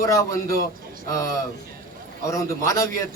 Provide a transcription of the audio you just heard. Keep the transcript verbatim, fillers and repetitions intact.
ಅವರ ಒಂದು ಆ, ಅವರ ಒಂದು ಮಾನವೀಯತೆ.